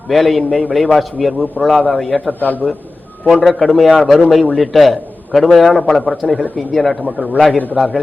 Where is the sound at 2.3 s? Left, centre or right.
Left.